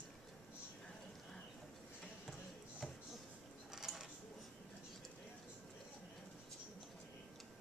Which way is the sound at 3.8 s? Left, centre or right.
Centre.